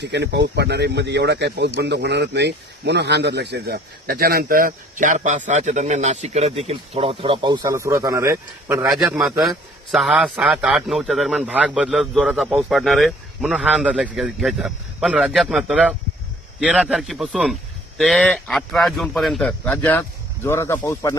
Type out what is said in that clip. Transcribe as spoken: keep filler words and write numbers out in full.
ठिकाणी पाऊस पडणार आहे, म्हणजे एवढा काही पाऊस बंद होणारच नाही, म्हणून हा अंदाज लक्षात घ्यायचा. त्याच्यानंतर चार, पाच, सहाच्या दरम्यान नाशिककडे देखील थोडा थोडा पाऊस आला सुरुवात होणार आहे. पण राज्यात मात्र सहा, सात, आठ, नऊच्या दरम्यान भाग बदलत जोराचा पाऊस पडणार आहे, म्हणून हा अंदाज लक्षात घ्यायचा. पण राज्यात मात्र तेरा तारखेपासून ते अठरा जून पर्यंत राज्यात जोराचा पाऊस पडणार.